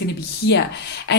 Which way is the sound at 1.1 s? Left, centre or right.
Left.